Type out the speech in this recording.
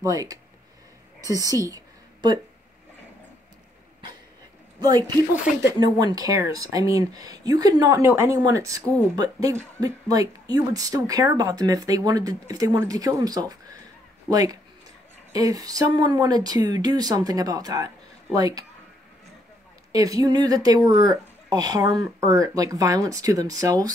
Like, to see. But, like, people think that no one cares. I mean, you could not know anyone at school, but they, like, you would still care about them if they wanted to kill themselves. Like, if someone wanted to do something about that, like, if you knew that they were a harm or, like, violence to themselves,